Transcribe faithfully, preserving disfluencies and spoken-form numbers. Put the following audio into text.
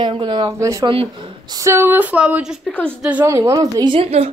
I'm gonna have this one. Silver flower, just because there's only one of these, isn't there?